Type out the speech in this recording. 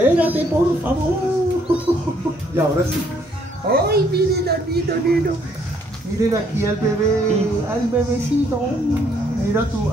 Espérate, por favor. Y ahora sí. Ay, miren a Nino, Nino. Miren aquí al bebé, al bebecito. Mira tú.